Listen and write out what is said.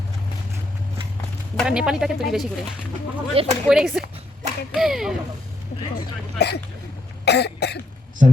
যারা নেপালিটাকে তুলি বেশি করে পড়ে গেছে।